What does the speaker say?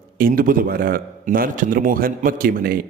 ಇಂದು ಬುಧವಾರ. ನಾನು ಚಂದ್ರಮೋಹನ್ ಮಕ್ಕಿಮನೆ.